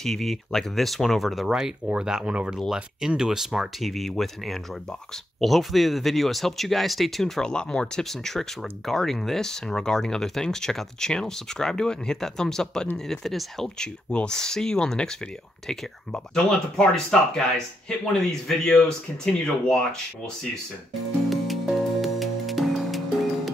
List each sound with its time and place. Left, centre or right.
0.0 s speech: centre
2.0 s speech: centre
3.8 s speech: centre
7.4 s speech: left
8.0 s speech: centre
13.7 s speech: left
18.6 s speech: centre
21.3 s music: centre